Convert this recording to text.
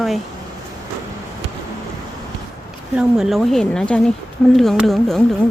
เราเหมือนเราเห็นนะจ๊ะนี่ มันเหลืองเหลืองเหลืองเหลือง